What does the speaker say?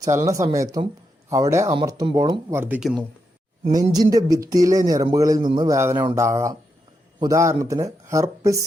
ചലനസമയത്തും അവിടെ അമർത്തുമ്പോഴും വർദ്ധിക്കുന്നു. നെഞ്ചിൻ്റെ ഭിത്തിയിലെ ഞരമ്പുകളിൽ നിന്ന് വേദന ഉണ്ടാകാം. ഉദാഹരണത്തിന് ഹെർപ്പിസ്.